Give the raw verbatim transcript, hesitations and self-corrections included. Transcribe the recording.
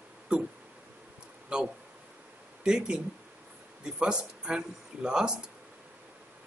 two. Now taking the first and last